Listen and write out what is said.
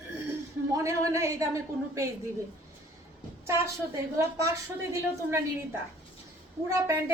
মনে হয় না এই দামে কোনো পেজ দিবে। 400-তে, এগুলো 500-তে দিলেও তোমরা নিয়ে নিতা। পুরা প্যান্টে।